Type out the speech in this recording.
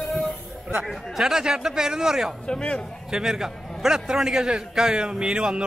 ചേട്ടാ, ചേട്ടന്റെ പേരെന്ന് പറയോ? ഷമീർ. ഷമീർക്ക. ഇവിടെ എത്ര മണിക്ക് മീൻ വന്നു?